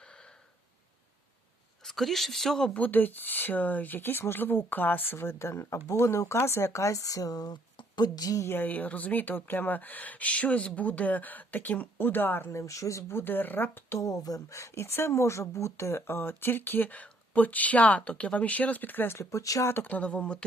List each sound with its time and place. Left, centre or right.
0.0 s a sound: centre
1.8 s speech: centre
2.8 s speech: left
7.8 s speech: left
8.4 s speech: left
14.0 s speech: left
19.7 s speech: left